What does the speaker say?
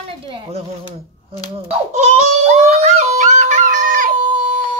Want to do it. Hold on, hold on, hold on. Hold on. Oh my God!